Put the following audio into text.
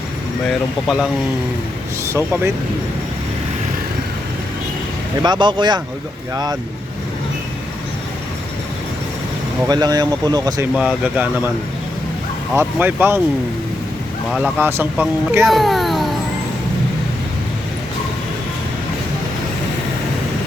Mayroon pa palang sofa bed. Ibabaw, kuya. Yan. Okay lang yung mapuno kasi magagaan naman. At may pang malakasang pang care.